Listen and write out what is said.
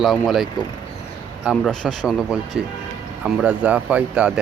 আসসালামু আলাইকুম। আমরা সবসময় বলছি, আমরা যা পাই তা।